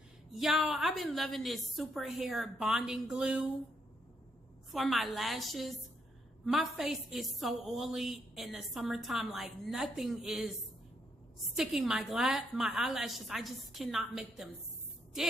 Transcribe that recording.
Y'all, I've been loving this Superhair bonding glue for my lashes. My face is so oily in the summertime, like nothing is sticking my eyelashes. I just cannot make them stick.